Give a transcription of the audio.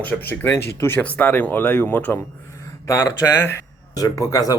Muszę przykręcić, tu się w starym oleju moczą tarczę, żebym pokazał.